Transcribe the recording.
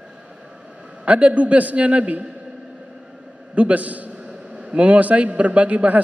Ada dubesnya Nabi, dubes menguasai berbagai bahasa.